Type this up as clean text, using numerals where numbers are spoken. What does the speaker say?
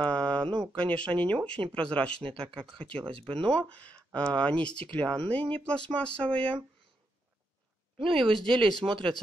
Ну, конечно, они не очень прозрачные, так как хотелось бы, но они стеклянные, не пластмассовые. Ну и в изделии смотрятся.